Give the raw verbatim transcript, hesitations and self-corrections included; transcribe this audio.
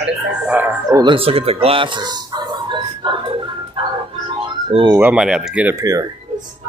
Uh, oh, let's look at the glasses. Oh, I might have to get up here.